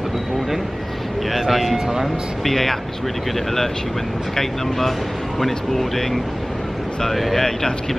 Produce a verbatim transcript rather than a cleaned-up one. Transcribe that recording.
That we're boarding. Exciting Yeah, the times. B A app is really good. It alerts you when the gate number, when it's boarding. So yeah, you don't have to keep